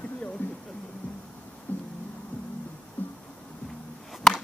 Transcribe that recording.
Field.